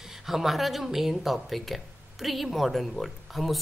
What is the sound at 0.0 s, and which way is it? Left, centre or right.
Speech, centre.